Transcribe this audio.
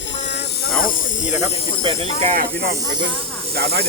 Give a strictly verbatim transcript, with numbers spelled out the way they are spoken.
เอานี่แหละครับ สิบแปดนาฬิกาพี่น้องไปเบิ้งสาวน้อย